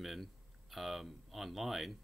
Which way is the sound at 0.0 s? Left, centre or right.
Centre.